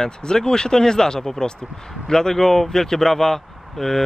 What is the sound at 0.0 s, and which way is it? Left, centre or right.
Speech, centre.